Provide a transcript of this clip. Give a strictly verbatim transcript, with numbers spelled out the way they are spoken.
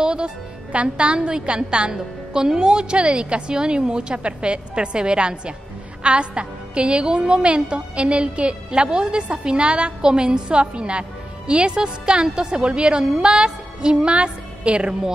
Todos cantando y cantando, con mucha dedicación y mucha perseverancia, hasta que llegó un momento en el que la voz desafinada comenzó a afinar y esos cantos se volvieron más y más hermosos.